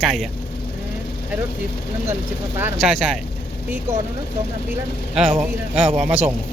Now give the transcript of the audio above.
ก่อ่ะ ไอ้รถสีน้ำเงินสีฟ้าๆนะ ใช่ใช่ ปีก่อนนู้นนะ2-3 ปีแล้วนะ เออผม ปีนะ เออผมเอามาส่ง